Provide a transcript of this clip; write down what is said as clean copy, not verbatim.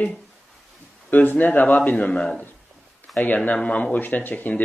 Özünə rəva bilməməlidir. Əgər nəmmamı o işdən çəkindirir,